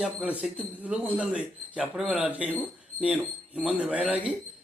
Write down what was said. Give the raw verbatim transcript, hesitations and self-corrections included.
చెప్పగల శక్తి మీలో ఉందని చెప్పడమే నా చేయు. నేను ఈ మంది వైరాగి.